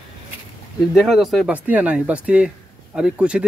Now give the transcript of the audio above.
ये देख रहे हैं दोस्तों, ये बस्ती है ना, ये बस्ती अभी कुछ ही दिन।